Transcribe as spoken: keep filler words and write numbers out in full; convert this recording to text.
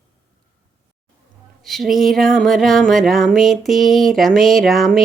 Shriram Rama ರಾಮೇತಿ ರಮೇ ರಾಮೇ.